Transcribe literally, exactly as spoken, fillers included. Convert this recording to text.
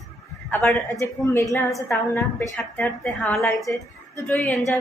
আবার যে খুব মেঘলা হয়েছে তাও না, বেশ হাঁটতে হাঁটতে হাওয়া লাগছে, দুটোই এনজয়।